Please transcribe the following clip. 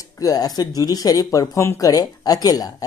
फिर judiciary perform करे अकेला।